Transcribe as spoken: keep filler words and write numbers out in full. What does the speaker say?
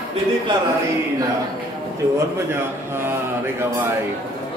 Jadi kan hari nya, cuan banyak hari gawai.